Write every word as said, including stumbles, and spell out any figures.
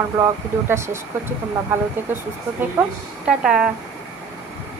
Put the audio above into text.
Blog ভিডিওটা শেষ করছি। তোমরা ভালো থেকো, সুস্থ থেকো, টাটা।